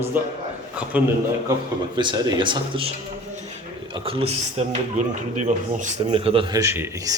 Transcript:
Kapının önüne ayakkabı koymak vesaire yasaktır. Akıllı sistemler, görüntülü divan sistemine kadar her şeyi eksik.